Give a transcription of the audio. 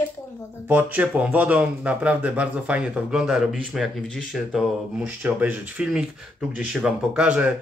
Pod ciepłą wodą. Naprawdę bardzo fajnie to wygląda. Robiliśmy, jak nie widzieliście, to musicie obejrzeć filmik. Tu gdzieś się Wam pokażę.